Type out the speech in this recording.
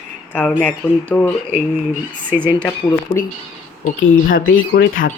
কারণ এখন তো এই সিজনটা পুরোপুরি ওকে এইভাবেই করে থাকতে।